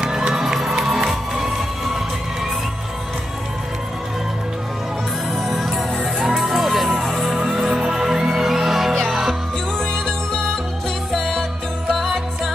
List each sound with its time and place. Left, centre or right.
0.0 s music: right
0.3 s music: centre
5.4 s music: centre
10.0 s music: centre